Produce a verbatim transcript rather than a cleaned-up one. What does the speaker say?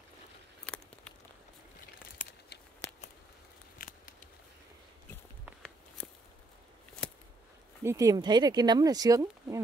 Đi tìm thấy được cái nấm là sướng.